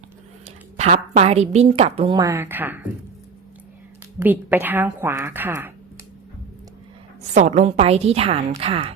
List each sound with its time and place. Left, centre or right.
0.4 s a woman's voice: right; by 2.8 s centre
4.2 s a woman's voice: centre
7.3 s a woman's voice: right